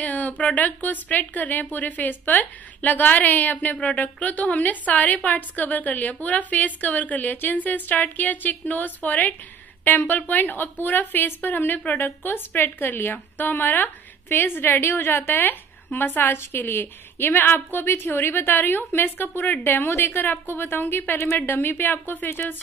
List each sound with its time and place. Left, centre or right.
0.0 s a sound: left
0.6 s a woman's voice: left
12.0 s a woman's voice: left
14.3 s a woman's voice: left